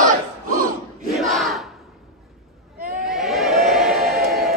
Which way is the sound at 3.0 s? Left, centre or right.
Centre.